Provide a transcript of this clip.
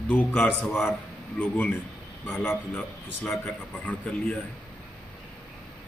दो कार सवार लोगों ने बहला फुसला कर अपहरण कर लिया है।